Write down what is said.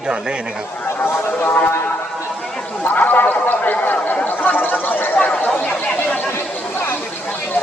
ยอดเลยนะครับ